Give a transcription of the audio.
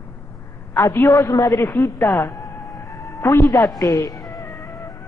Adiós, madrecita, cuídate.